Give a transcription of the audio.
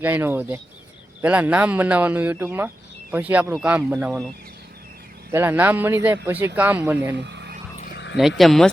કાંઈ ન વધે. પહેલાં નામ બનાવવાનું યુટ્યુબમાં, પછી આપણું કામ બનાવવાનું. પહેલાં નામ બની જાય, પછી કામ બને એનું. ને અત્યારે મસ્ત.